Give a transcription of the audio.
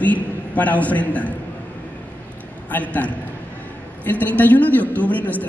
Para ofrendar. Altar. El 31 de octubre nuestra